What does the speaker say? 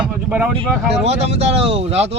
હજુ બનાવવાની પડે ખાવાનું. તે રો તમે તારો રાત.